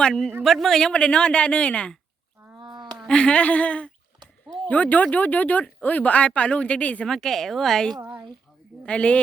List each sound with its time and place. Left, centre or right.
0.0 s speech: centre
2.6 s a sound: right
3.1 s speech: centre
7.1 s speech: centre